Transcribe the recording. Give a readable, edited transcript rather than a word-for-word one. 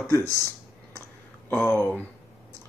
This.